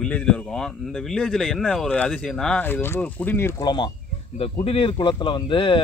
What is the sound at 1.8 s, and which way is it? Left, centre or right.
Speech, centre.